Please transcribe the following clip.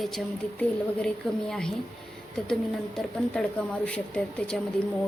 त्याच्यामध्ये तेल वगैरे कमी आहे, तर तुम्ही नंतर पण तडका मारू शकता. त्याच्यामध्ये.